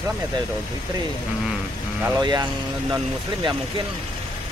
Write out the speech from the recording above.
Islam ya Idul Fitri. Kalau yang non Muslim ya mungkin.